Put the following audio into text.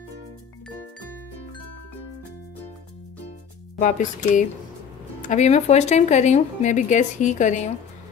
अब आप इसके, अभी मैं फर्स्ट टाइम कर रही हूँ, मैं भी गेस ही कर रही हूँ।